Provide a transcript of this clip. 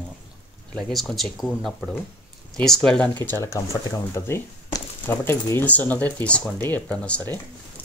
Luggage కొంచెం ఎక్కువ ఉన్నప్పుడు తీసుకువెళ్ళడానికి చాలా కంఫర్ట్గా ఉంటుంది. కాబట్టి వీల్స్ ఉన్నదే తీసుకోండి ఎప్పుడైనా సరే.